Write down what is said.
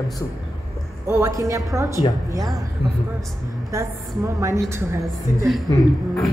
Soon. Oh, wakini approach? Yeah. Yeah, of course. That's more money to us.